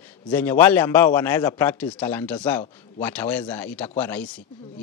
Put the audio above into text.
Zenye wale ambao wanaweza practice talanta zao wataweza, itakuwa rahisi.